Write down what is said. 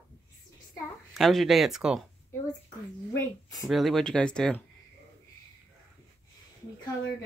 Stuff. How was your day at school? It was great. Really? What'd you guys do? We colored.